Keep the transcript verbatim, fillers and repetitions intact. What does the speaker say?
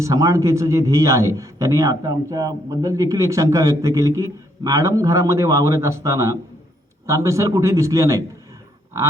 समानतेचं जे ध्येय आहे, त्यांनी आता आमच्याबद्दल देखील एक शंका व्यक्त केली की मॅडम घरामध्ये वावरत असताना तांबे सर कुठे दिसले नाहीत.